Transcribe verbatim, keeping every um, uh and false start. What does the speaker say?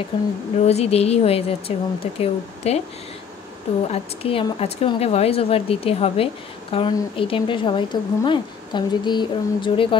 এখন রোজই দেরি হয়ে যাচ্ছে ঘুম থেকে উঠতে। তো আজকে আজকেও আমাকে ভয়েস ওভার দিতে হবে, কারণ এই টাইমটা সবাই তো ঘুমায়। তো আমি যদি জোরে।